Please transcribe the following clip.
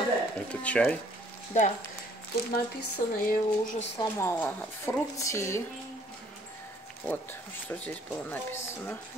Это чай? Да. Тут написано, я его уже сломала. Fruit tea. Вот, что здесь было написано.